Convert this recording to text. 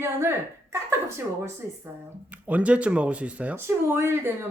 1년을 까딱없이 먹을 수 있어요. 언제쯤 먹을 수 있어요? 15일 되면.